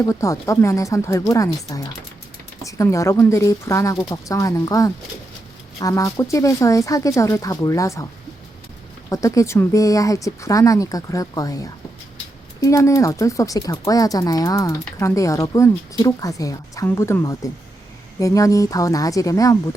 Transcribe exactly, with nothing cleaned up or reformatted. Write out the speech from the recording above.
부터 어떤 면에선 덜 불안했어요. 지금 여러분들이 불안하고 걱정하는 건 아마 꽃집에서의 사계절을 다 몰라서 어떻게 준비해야 할지 불안하니까 그럴 거예요. 일 년은 어쩔 수 없이 겪어야 하잖아요. 그런데 여러분, 기록하세요. 장부든 뭐든. 내년이 더 나아지려면 모든